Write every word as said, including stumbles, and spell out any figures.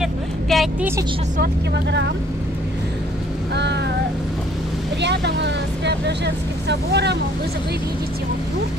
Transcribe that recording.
пять тысяч шестьсот килограмм. Рядом с Преображенским собором вы, вы видите вот юрту.